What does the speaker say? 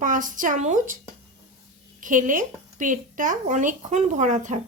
5 চামচ খেলে পেটটা অনেকক্ষণ ভরা থাকে।